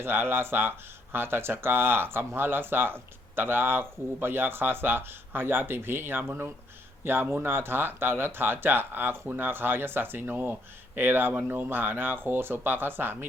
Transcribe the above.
Vesālā sahatacchakā, kambalassatarā āgū pāyāgā saha ñātibhi, yāmunā dhataraṭṭhā ca āgū nāgā yasassino, erāvaṇo mahānāgo sopāga samitiṃ